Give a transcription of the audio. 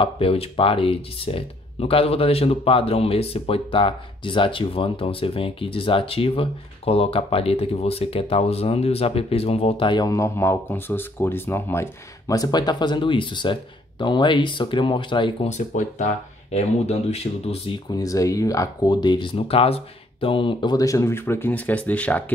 Papel de parede, certo? No caso, eu vou estar deixando o padrão mesmo, você pode estar desativando, então você vem aqui, desativa, coloca a palheta que você quer estar usando e os apps vão voltar aí ao normal, com suas cores normais. Mas você pode estar fazendo isso, certo? Então é isso, só queria mostrar aí como você pode estar mudando o estilo dos ícones aí, a cor deles no caso. Então eu vou deixando o vídeo por aqui, não esquece de deixar aquele